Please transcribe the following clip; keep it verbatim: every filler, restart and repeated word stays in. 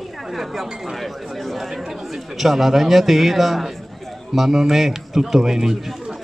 C'ha la ragnatela, ma non è tutto Vanity.